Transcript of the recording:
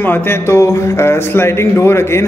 आते हैं तो sliding door again.